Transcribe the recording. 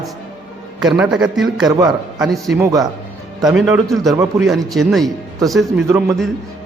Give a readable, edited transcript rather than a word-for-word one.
कर्नाटकातील करवार आणि सिमोगा, तामिळनाडूतील धर्मापुरी आणि चेन्नई तसेच मिझोरममधील.